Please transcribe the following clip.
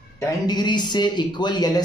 10 degree से equal या less.